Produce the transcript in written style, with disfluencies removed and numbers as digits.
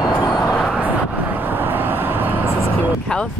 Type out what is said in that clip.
This is cute.